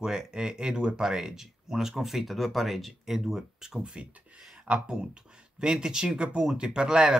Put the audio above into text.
E due pareggi, una sconfitta, due pareggi e due sconfitte. Appunto, 25 punti per l'Everton.